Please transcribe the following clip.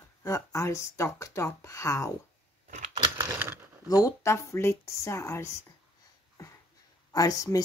Als Dr. Pow. Lothar Flitzer als Mr.